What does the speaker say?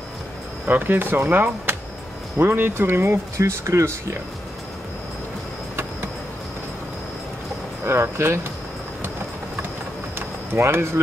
Okay, so now we'll need to remove two screws here. Okay, one is